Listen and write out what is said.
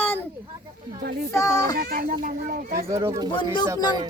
Sa Siguro kung makita ko bundok ng